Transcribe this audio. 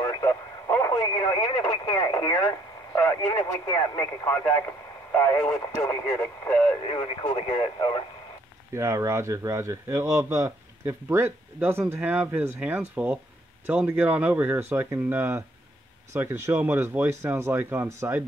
So hopefully, you know, even if we can't hear, even if we can't make a contact, it would still be here it would be cool to hear it. Over. Yeah, roger, roger. Well, if Britt doesn't have his hands full, tell him to get on over here so I can show him what his voice sounds like on sideband.